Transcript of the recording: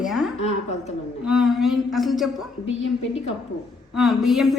కొలతలు ఉన్నాయి. అసలు చెప్పు. బియ్యం పిండి కప్పు. బియ్యం.